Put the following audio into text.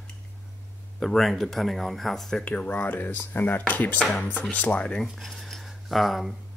the ring depending on how thick your rod is, and that keeps them from sliding.